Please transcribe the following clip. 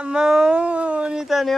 आमा नि त नि।